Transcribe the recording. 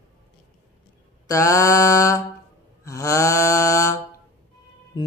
Ta, Ha.